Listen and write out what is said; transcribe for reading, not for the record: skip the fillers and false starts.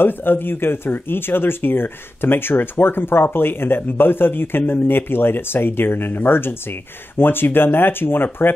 Both of you go through each other's gear to make sure it's working properly and that both of you can manipulate it, say, during an emergency. Once you've done that, you want to prep